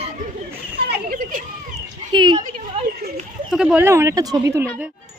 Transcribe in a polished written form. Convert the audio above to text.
কি তোকে বললাম আমার একটা ছবি তুলে দে।